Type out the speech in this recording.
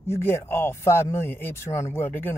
You get all 5 million apes around the world, they're going